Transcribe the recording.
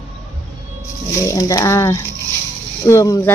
Ở đây em đã ươm ra.